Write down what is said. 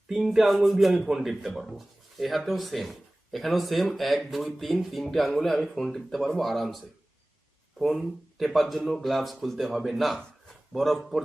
তিনটে আঙুল দিয়ে আমি ফোন টিপতে পারবো। এ হাতেও সেম, এখানেও সেম, 1 2 3, তিনটে আঙুলে আমি ফোন টিপতে পারবো আরামসে। ফোন টেপার জন্য গ্লাভস খুলতে হবে না, বরফ।